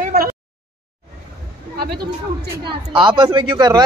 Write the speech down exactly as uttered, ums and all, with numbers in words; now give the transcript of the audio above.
अबे तुम सूट चल कहाँ से? आपस में क्यों कर रहा है?